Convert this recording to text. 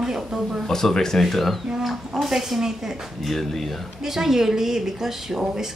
Only October. Also vaccinated, huh? Yeah, all vaccinated. Yearly, huh? This one yearly because you always.